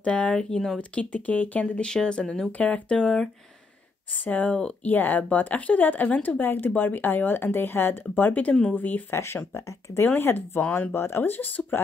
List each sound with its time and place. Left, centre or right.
0.0 s speech: left
0.7 s speech: left
1.8 s speech: centre
4.1 s speech: left
9.1 s speech: left
10.0 s speech: left